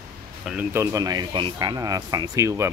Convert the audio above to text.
Phần lưng tôn con này còn khá là phẳng phiu và.